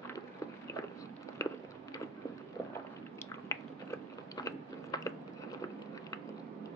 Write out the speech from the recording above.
(no speech)